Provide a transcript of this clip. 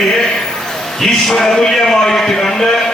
ഈശ്വര തുല്യമായിട്ട് കണ്ട്.